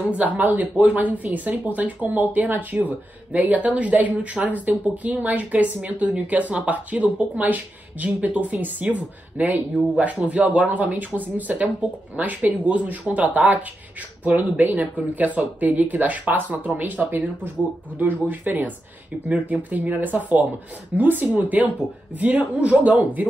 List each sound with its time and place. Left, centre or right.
0.0 s speech: right